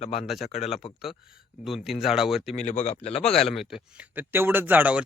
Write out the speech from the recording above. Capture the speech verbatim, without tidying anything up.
बांधाच्या कडेला फक्त दोन तीन झाडावरती मिलीबग आपल्याला बघायला मिळतोय, तर तेवढंच झाडावर.